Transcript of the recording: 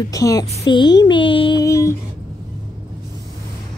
You can't see me.